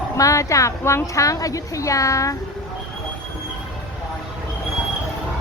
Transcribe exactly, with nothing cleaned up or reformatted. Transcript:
มาจากวังช้างอยุธยา